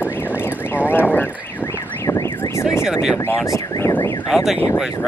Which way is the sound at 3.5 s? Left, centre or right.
Left.